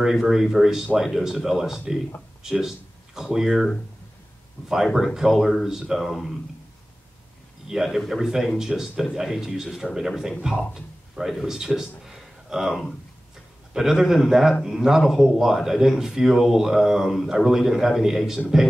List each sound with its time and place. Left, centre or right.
0.0 s speech: centre
4.9 s speech: centre
7.6 s speech: centre
12.0 s a sound: centre
13.7 s speech: centre